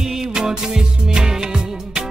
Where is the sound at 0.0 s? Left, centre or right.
Centre.